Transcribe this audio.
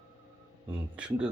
침대.